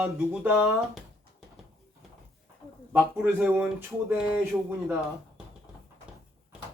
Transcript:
누구다? 막부를 세운 초대 쇼군이다.